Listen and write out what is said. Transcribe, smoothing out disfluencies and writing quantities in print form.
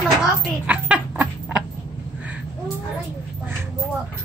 Nakapit. Aray, parang duwa.